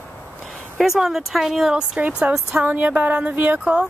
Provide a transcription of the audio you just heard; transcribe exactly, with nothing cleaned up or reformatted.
Here's one of the tiny little scrapes I was telling you about on the vehicle.